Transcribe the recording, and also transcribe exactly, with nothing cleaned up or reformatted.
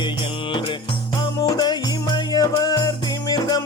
என்று அமுத இமயவர் திமிர்தம்.